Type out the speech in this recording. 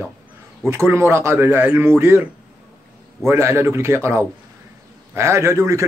وتكون المراقبة لا على المدير ولا على دوك اللي كيقراو. عاد هادو اللي.